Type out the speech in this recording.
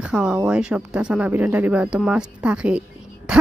খাওয়া অয় সবটা, ছানা বিরিয়ানি ডালি ভাত তো মাস্ট থাকে।